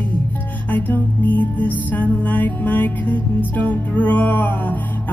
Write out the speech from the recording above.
I don't need the sunlight, my curtains don't draw.